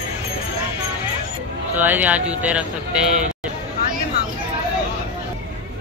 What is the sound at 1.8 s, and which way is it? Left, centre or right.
Speech, centre.